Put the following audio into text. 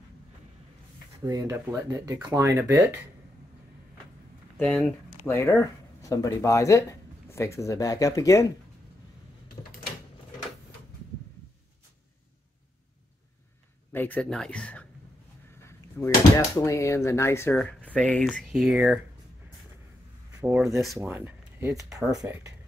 So they end up letting it decline a bit. Then later, somebody buys it, fixes it back up again. Makes it nice. We are definitely in the nicer phase here for this one. It's perfect.